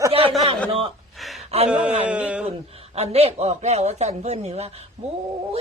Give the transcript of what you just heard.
ยายนั่งเนาะ อันว่าหันนี่คุณ อันเลขออกแล้วว่าซั่นเพิ่นนี่ว่า บุ้